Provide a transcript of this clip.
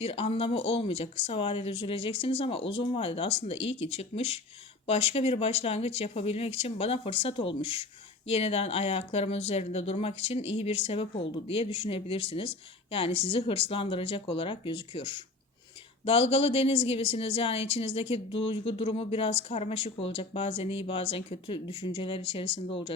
Bir anlamı olmayacak. Kısa vadede üzüleceksiniz ama uzun vadede aslında iyi ki çıkmış. Başka bir başlangıç yapabilmek için bana fırsat olmuş. Yeniden ayaklarımın üzerinde durmak için iyi bir sebep oldu diye düşünebilirsiniz. Yani sizi hırslandıracak olarak gözüküyor. Dalgalı deniz gibisiniz. Yani içinizdeki duygu durumu biraz karmaşık olacak. Bazen iyi bazen kötü düşünceler içerisinde olacak.